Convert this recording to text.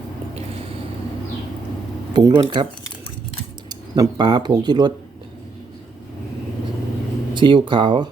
ปรุงรสครับ น้ำปลาผงชูรส ซีอิ๊วขาว